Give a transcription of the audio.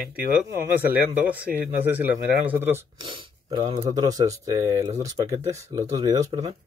22, no me salían dos y no sé si la miraron los otros, perdón, los otros paquetes, los otros videos, perdón.